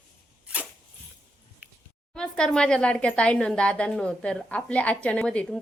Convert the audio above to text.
नमस्कार माझ्या लाडक्या ताईंनो, दादांनो, तर आपल्या आजच्या मध्ये.